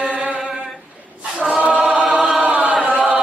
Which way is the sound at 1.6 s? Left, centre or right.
Right.